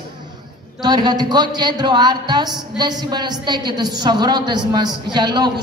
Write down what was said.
Το Εργατικό Κέντρο Άρτας δεν συμπαραστέκεται στους αγρότες μας για λόγους.